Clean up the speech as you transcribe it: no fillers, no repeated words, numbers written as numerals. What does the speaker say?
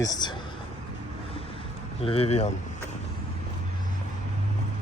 Місць львів'ян.